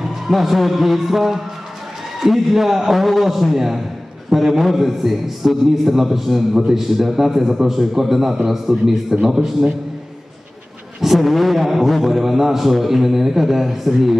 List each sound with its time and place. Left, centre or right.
0.1 s a man's voice: centre
11.0 s a man's voice: centre